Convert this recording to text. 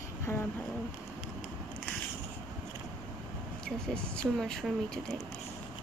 Haram, haram. This is too much for me to take.